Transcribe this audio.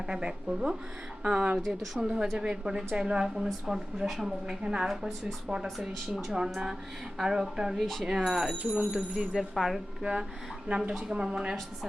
ঢাকায় ব্যাক করবো। যেহেতু সন্ধ্যা হয়ে যাবে, এরপরে চাইলেও আর কোনো স্পট ঘোরা সম্ভব না। এখানে আরও কিছু স্পট আছে, রিসিং ঝর্ণা, আরও একটা ঝুলন্ত ব্রিজের পার্ক, নামটা ঠিক আমার মনে আসতেছে।